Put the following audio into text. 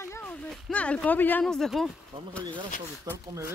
Nah, el COVID ya nos dejó. Vamos a llegar hasta donde está el comedero.